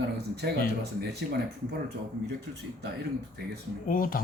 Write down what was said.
것은 제가 들어서 내 집안의 풍파를 조금 일으킬 수 있다 이런 것도 되겠습니까? 오,